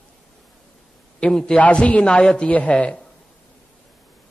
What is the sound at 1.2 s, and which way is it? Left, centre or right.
A man's voice, centre.